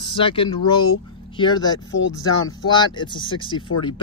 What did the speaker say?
Second row here that folds down flat. It's a 60-40